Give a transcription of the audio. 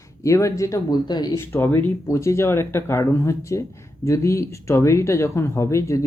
এবার যেটা বলতে হয়, এই স্ট্রবেরি পচে যাওয়ার একটা কারণ হচ্ছে, যদি স্ট্রবেরিটা যখন হবে, যদি